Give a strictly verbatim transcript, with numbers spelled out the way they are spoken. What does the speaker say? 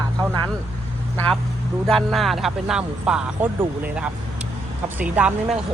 เท่านั้น นะครับ ดูด้านหน้านะครับ เป็นหน้าหมูป่าโคตรดุเลยนะครับ กับสีดำนี่แม่งโห